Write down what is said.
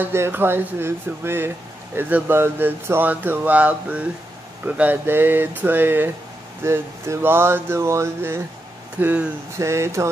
The question to me is about the Toronto Raptors because they traded the DeMar DeRozan to San Antonio.